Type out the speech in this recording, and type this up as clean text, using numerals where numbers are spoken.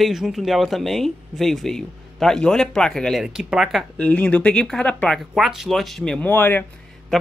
Veio junto dela também, veio, tá? E olha a placa, galera, que placa linda. Eu peguei por causa da placa, 4 slots de memória. Dá